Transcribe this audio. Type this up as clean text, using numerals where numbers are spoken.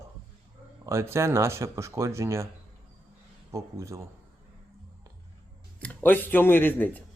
Оце наше пошкодження по кузову. Ось в цьому і різниця.